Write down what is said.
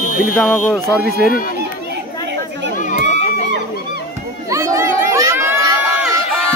दिलीप तामाङको सर्भिस फेरि।